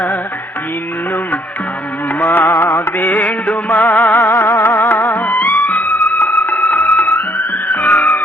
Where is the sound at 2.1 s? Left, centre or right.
Left.